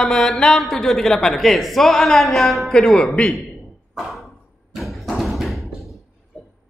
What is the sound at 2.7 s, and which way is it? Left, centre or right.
Speech, centre.